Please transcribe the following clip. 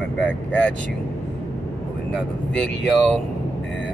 Back at you with another video, and